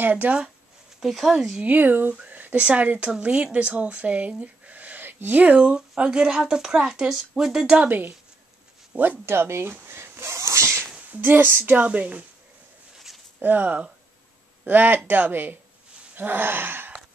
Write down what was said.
Panda, because you decided to lead this whole thing, you are gonna have to practice with the dummy. What dummy? This dummy. Oh, that dummy.